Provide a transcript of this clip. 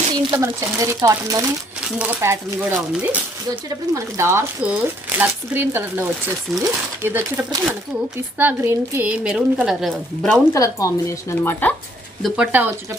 దీంట్లో మనకు చందేరి కాటన్లోనే ఇంకొక ప్యాటర్న్ కూడా ఉంది. ఇది వచ్చేటప్పటికి మనకి dark Lux green కలర్లో వచ్చేసింది. ఇది వచ్చేటప్పటికి మనకు పిస్తా గ్రీన్కి maroon colour, brown colour combination అనమాట. దుపట్టా వచ్చేటప్పుడు.